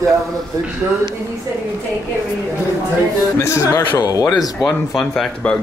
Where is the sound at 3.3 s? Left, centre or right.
Left.